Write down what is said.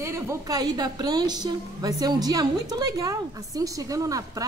Eu vou cair da prancha. Vai ser um dia muito legal. Assim, chegando na praia.